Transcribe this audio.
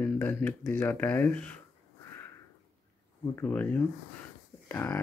10 20 28 photo बज्यो।